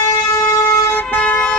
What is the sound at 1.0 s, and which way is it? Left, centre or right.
Vehicle, left.